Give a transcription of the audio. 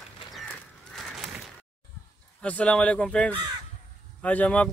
अस्सलाम वालेकुम फ्रेंड्स, आज हम।